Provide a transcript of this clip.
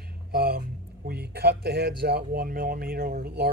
We cut the heads out 1 millimeter.